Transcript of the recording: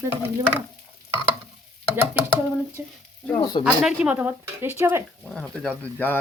দিলে বাবা বিরাট টেস্টি হবে মনে হচ্ছে। আপনার কি মতামত, টেস্টি হবে? আমার হাতে জাদু যা।